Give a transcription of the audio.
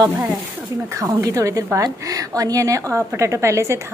है, अभी मैं खाऊंगी थोड़ी देर बाद। ऑनियन है और पोटैटो पहले से था।